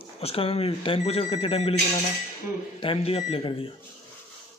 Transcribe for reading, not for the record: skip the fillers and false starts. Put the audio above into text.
उसका टाइम पूछेगा कितने टाइम के लिए चलाना, टाइम दिया, प्ले कर दिया।